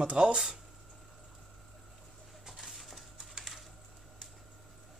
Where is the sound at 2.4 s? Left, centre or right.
Centre.